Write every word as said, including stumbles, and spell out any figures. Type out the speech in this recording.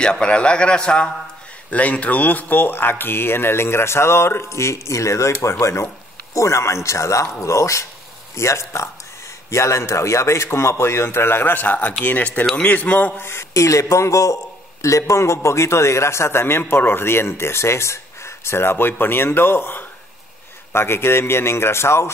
Ya para la grasa la introduzco aquí en el engrasador y, y le doy, pues bueno, una manchada o dos y ya está. Ya la ha entrado. Ya veis cómo ha podido entrar la grasa. Aquí en este lo mismo, y le pongo, le pongo un poquito de grasa también por los dientes, ¿eh? Se la voy poniendo para que queden bien engrasados.